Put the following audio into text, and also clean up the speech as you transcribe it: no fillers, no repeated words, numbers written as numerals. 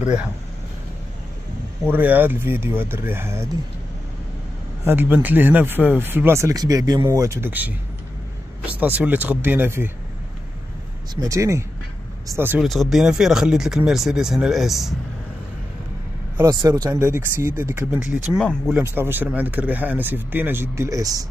الريحة وري هاد الفيديو، هاد الريحة هادي، هاد البنت اللي هنا في البلاصة اللي كتبيع بيموات وداكشي، في station اللي تغدينا فيه، سمعتيني؟ station اللي تغدينا فيه راه خليت لك المرسيدس هنا ال S، راه الساروت عند هذيك السيد، هذيك البنت اللي تما، قول لها مصطفى شري من عندك الريحة، أنا سيف الدين اجي دي ال S.